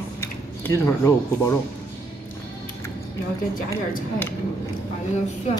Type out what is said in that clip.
鸡腿肉、锅包肉，然后再加点菜，把这个蒜。